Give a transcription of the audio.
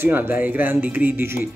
Dai grandi critici.